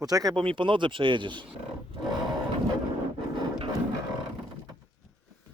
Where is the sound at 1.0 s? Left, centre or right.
Right.